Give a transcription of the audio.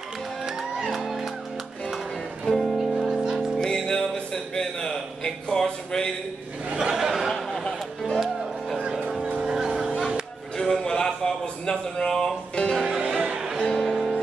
Me and Elvis had been incarcerated for doing what I thought was nothing wrong.